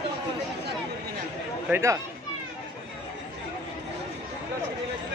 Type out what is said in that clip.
তাই তো?